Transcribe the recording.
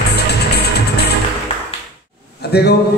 അദ്ദേഹം.